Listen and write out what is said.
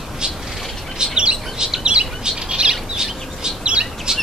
(no speech)